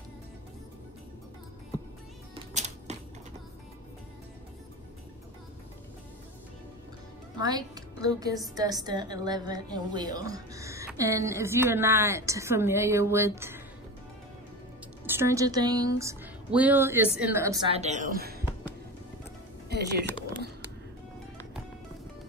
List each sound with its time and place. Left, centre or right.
2.3 s music: right
7.3 s a woman's voice: centre
15.0 s a woman's voice: centre; by 18.4 s right
19.7 s speech: right